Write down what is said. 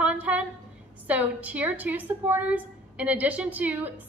Content. So tier 2 supporters, in addition to